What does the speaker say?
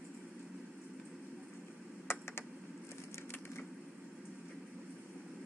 (no speech)